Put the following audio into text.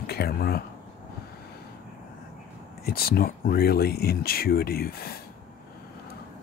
Camera. It's not really intuitive.